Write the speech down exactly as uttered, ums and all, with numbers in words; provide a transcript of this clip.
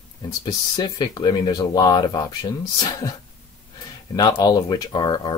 And specifically, I mean, there's a lot of options, and not all of which are, are